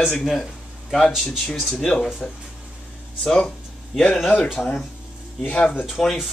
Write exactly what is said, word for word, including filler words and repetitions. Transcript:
Designate God should choose to deal with it. So, yet another time, you have the twenty.